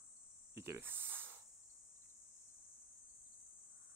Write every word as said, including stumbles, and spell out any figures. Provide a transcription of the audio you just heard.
池です。